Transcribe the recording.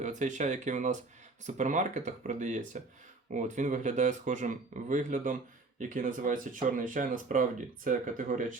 Оцей чай, який у нас в супермаркетах продається, от, він виглядає схожим виглядом, який називається чорний чай. Насправді це категорія.